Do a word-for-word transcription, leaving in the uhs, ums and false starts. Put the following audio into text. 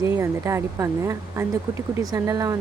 விஜய் வந்துட்டு அடிப்பாங்க. அந்த குட்டி குட்டி சண்டைலாம்.